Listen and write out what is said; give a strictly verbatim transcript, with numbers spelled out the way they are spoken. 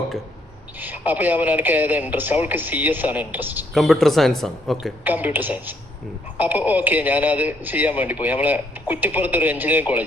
Okay. അപ്പൊ ഞാൻ പറഞ്ഞു, എനിക്ക് ഏതാ ഇൻട്രസ്റ്റ്? അവൾക്ക് സി എസ് ആണ് interest. Computer science ആണ്. Okay. Computer science. അപ്പൊ ഓക്കെ, ഞാനത് ചെയ്യാൻ വേണ്ടി പോയി. നമ്മളെ കുറ്റിപ്പുറത്തൊരു എഞ്ചിനീയറിംഗ് കോളേജ്.